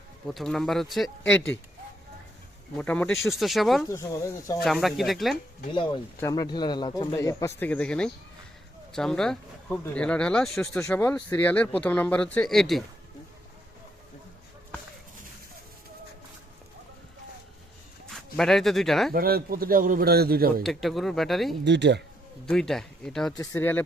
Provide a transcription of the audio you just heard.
প্রথম নাম্বার হচ্ছে এটি, মোটামুটি সুস্থ সবল। সুস্থ সবল, এই যে চামড়া কি দেখলেন? ঢিলা ভাই। চামড়া ঢিলা ঢালা। আচ্ছা, আমরা এই পাশ থেকে দেখে নেই। চামড়া খুব ঢিলা। ঢিলা ঢালা, সুস্থ সবল। সিরিয়ালের প্রথম নাম্বার হচ্ছে এটি। ব্যাটারি তো দুইটা না? ব্যাটারি প্রতিটা গরু ব্যাটারি দুইটা ভাই। প্রত্যেকটা গরুর ব্যাটারি দুইটা। দুইটা। এটা হচ্ছে সিরিয়ালের।